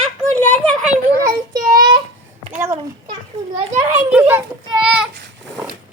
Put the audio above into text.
কাকু লজা ভাঙ্গি ফেলছে। মেলা গরম। কাকু লজা ভাঙ্গি ফেলছে।